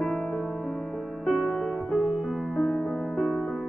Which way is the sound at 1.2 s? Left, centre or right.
Centre.